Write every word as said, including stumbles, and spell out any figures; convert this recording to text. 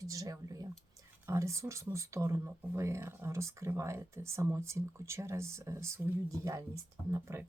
Підживлює. А ресурсну сторону ви розкриваєте самооцінку через свою діяльність, наприклад.